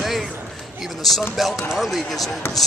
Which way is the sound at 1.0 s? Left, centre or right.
Centre.